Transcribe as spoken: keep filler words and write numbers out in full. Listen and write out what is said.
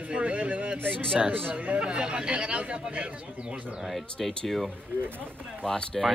Success. All right, it's day two, last day.